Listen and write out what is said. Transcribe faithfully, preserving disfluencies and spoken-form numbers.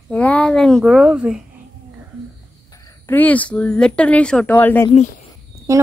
Alive and growing. Tree is literally so tall than me. You know.